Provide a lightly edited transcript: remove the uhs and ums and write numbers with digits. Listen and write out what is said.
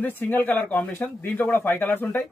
Single colour combination. దీంట్లో కూడా 5 colours ఉంటాయి.